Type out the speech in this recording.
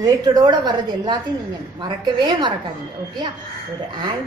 ரிலேட்டடோட வர்றது எல்லாத்தையும் நீங்கள் மறக்கவே மறக்காதீங்க. ஓகே, ஒரு ஆங்கிள்.